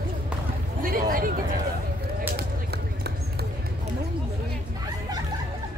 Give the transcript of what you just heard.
I didn't get to. I got to like 3.